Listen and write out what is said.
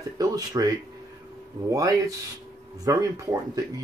To illustrate why it's very important that you